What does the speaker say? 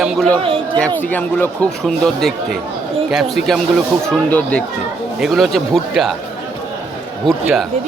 ক্যাপসিকামগুলো খুব সুন্দর দেখতে, ক্যাপসিকামগুলো খুব সুন্দর দেখতে। এগুলো হচ্ছে ভুট্টা, ভুট্টা।